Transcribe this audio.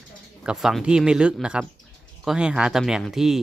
กับฝั่งที่ไม่ลึกนะครับ ก็ให้หาตำแหน่งที่